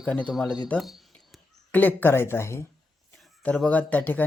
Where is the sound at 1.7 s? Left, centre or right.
Left.